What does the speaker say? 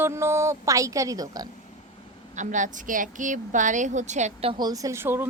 জন্য পাইকারি দোকান। আমরা আজকে একেবারে হচ্ছে একটা হোলসেল শোরুম।